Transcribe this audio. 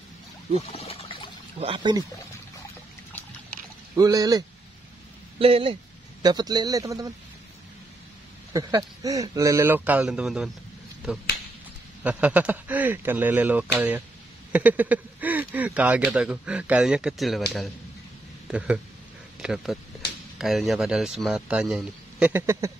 Wah, apa ini? Lele. Lele. Dapat lele, teman-teman. Lele lokal, teman-teman. Tuh. Kan lele lokal ya. Kaget aku. Kailnya kecil padahal. Tuh. Dapat kailnya padahal sematanya ini.